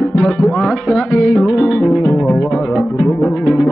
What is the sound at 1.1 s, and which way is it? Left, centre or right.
Music, left.